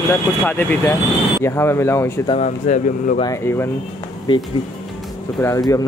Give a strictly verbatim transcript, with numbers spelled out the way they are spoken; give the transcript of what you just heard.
अंदर कुछ खाते पीते हैं। यहाँ मैं मिला हूँ इशिता मैम से। अभी हम लोग आए ए वन बेकरी। तो फिलहाल अभी हम।